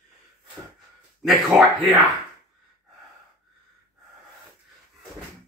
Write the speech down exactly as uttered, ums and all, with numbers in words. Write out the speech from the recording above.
Not quite here.